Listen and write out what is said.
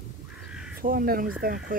Soğanlarımızdan koyalım.